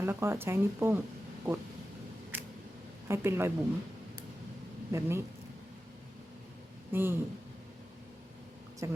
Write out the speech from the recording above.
แล้วก็ใช้นิ้วโป้งกด ให้เป็นรอยบุ๋ม แบบนี้ นี่ จาก